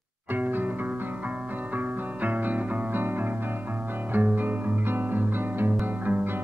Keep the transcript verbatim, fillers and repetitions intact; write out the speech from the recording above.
(no speech)